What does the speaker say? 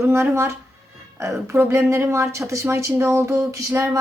Sorunları var, problemleri var, çatışma içinde olduğu kişiler var.